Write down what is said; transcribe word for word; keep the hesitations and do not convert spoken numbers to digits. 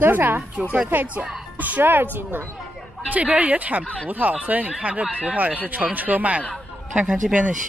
多少？九块九，十二斤呢。这边也产葡萄，所以你看这葡萄也是成车卖的。看看这边的。